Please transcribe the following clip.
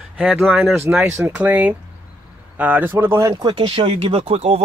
Headliner's nice and clean. I just want to go ahead and quick and show you, give a quick